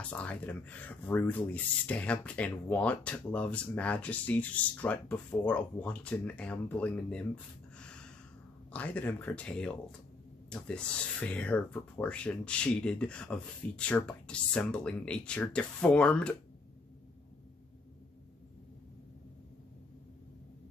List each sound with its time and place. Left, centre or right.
0.1 s speech: centre
7.8 s gasp: centre
8.7 s speech: centre